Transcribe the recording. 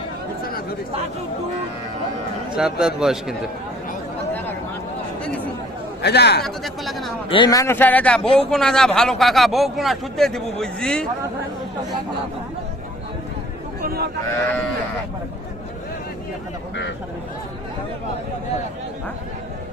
4 দাঁত বয়স কিন্তু। এই মানুষের এটা বউ কোনা যা ভালো কাকা, বউ কোনা শুদ্ধে দিব বুঝছি।